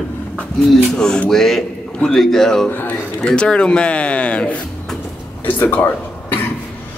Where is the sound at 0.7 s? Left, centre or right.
Centre.